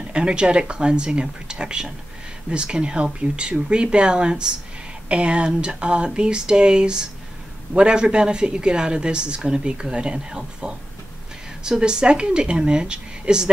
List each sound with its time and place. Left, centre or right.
0.1 s a woman's voice: centre